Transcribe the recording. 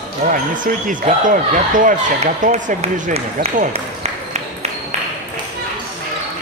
Давай, не суетись, готовь, готовься, готовься к движению, готовься.